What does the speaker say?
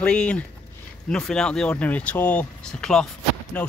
Clean, nothing out of the ordinary at all. It's the cloth, no